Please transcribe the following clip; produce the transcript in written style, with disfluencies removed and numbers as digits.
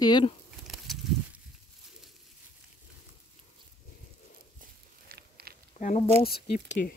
Inteiro. Pé no bolso aqui, porque